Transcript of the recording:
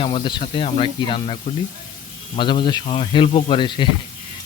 আমাদের সাথে, আমরা কি রান্না করি, মাঝে মাঝে হেল্পও করে সে।